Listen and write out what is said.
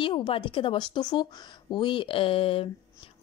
وبعد كده بشطفه.